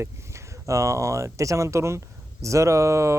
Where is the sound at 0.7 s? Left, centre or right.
Right.